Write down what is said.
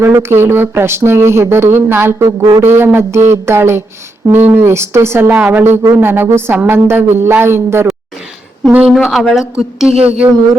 ಅವಳು ಕೇಳುವ ಪ್ರಶ್ನೆಗೆ ಹೆದರಿ ನಾಲ್ಕು ಗೋಡೆಯ ಮಧ್ಯೆ ಇದ್ದಾಳೆ. ನೀನು ಎಷ್ಟೇ ಸಲ ಅವಳಿಗೂ ನನಗೂ ಸಂಬಂಧವಿಲ್ಲ ಎಂದರೂ. ನೀನು ಅವಳ ಕುತ್ತಿಗೆಗೆ ಮೂರು.